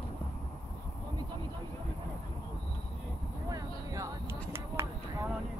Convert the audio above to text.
No, no, niente.